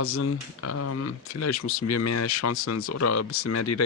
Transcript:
Vielleicht mussten wir mehr Chancen oder ein bisschen mehr direkt.